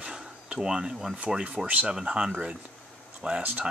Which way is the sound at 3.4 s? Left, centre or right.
Right.